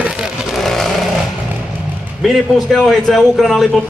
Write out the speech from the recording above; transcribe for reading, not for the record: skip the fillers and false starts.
Mini puskee ohitse ja Ukrainan liput.